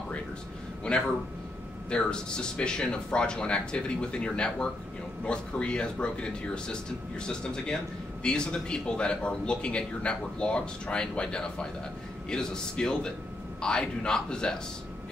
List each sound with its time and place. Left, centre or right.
0.9 s a man's voice: centre